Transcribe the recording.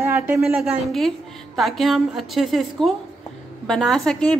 आटे में लगाएंगे ताकि हम अच्छे से इसको बना सकें।